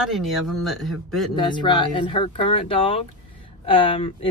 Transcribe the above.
Any of them that have bitten anybody. That's right. And her current dog